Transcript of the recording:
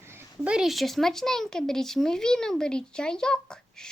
Беріть щось смачненьке, беріть мівіну, беріть чайок.